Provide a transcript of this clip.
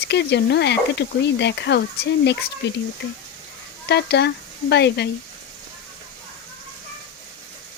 আজকের জন্য এতটুকুই, দেখা হচ্ছে নেক্সট ভিডিওতে। Tata, bye bye.